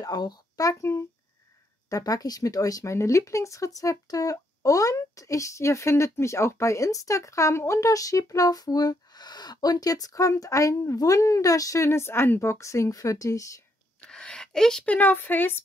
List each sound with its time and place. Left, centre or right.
0.0 s speech: left
0.7 s speech: left
14.0 s a sound: centre
14.9 s speech: left